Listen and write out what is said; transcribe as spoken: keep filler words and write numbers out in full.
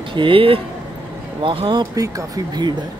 ये वहाँ पे काफ़ी भीड़ है।